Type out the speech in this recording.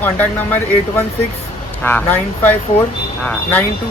Contact number 816 954 92.